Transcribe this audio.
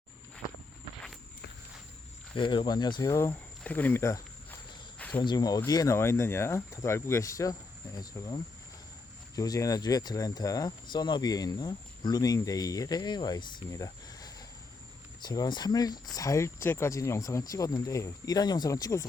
네, 여러분 안녕하세요. 태근입니다. 저는 지금 어디에 나와 있느냐 다들 알고 계시죠? 네, 지금 조지아주 애틀랜타 서너비에 있는 블루밍데일에 와 있습니다. 제가 한 3일, 4일째까지는 영상을 찍었는데 1한 영상을 찍을 수가